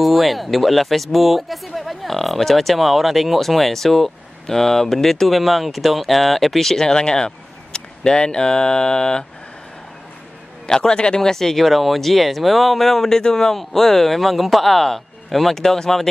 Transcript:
Kan. Dia buat live Facebook. Macam-macam lah orang tengok semua kan. So benda tu memang kita orang appreciate sangat-sangat lah. Dan aku nak cakap terima kasih kepada Moji kan. Memang benda tu memang gempak lah. Memang kita orang semalam.